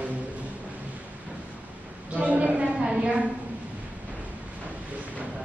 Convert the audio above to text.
Czerniak Natalia.